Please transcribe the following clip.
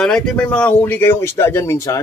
Nanay, may mga huli kayong isda dyan minsan?